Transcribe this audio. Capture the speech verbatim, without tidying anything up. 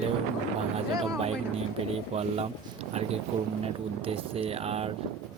ভাঙাচোরা বাইক নিয়ে বেরিয়ে পড়লাম আর কি কুড়মুনের উদ্দেশ্যে। আর।